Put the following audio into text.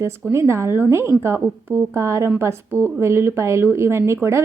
చేసుకుని దానిలోనే ఇంకా ఉప్పు, కారం, పసుపు, వెల్లుల్లిపాయలు ఇవన్నీ కూడా.